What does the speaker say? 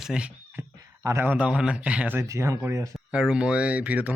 আছে, আধা ঘণ্টামান আছে, ধ্যান কৰি আছে। আৰু মই ভিডিঅ'টো।